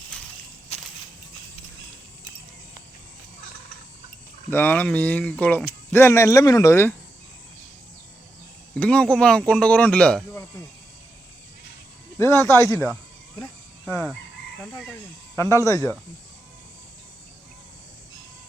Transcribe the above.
ഇതാണ് മീൻ കുളം. ഇത് തന്നെ എല്ലാ മീനുണ്ടോ? ഇത് ഇതും കൊണ്ട കുറവുണ്ടല്ലേ? ഇത് നേരത്തെ അയച്ചില്ല. രണ്ടാൾ തയ്ച്ച.